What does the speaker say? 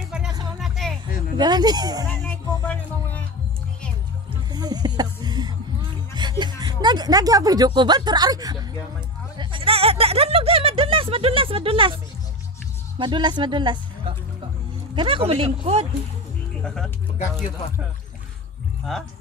Gani. Wala na cover ni mga Nagyapoy do ko ba? Tur ari. Danlog na madulas, madulas, madulas. Madulas, madulas. Kana ko molingkod. Pagkakyo pa. Ha?